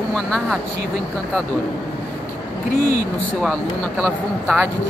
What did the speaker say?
Uma narrativa encantadora, que crie no seu aluno aquela vontade de